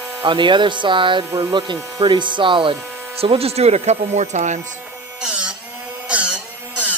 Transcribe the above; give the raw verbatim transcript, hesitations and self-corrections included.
On the other side, we're looking pretty solid. So we'll just do it a couple more times.